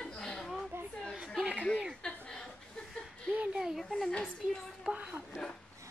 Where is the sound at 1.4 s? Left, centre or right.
Right.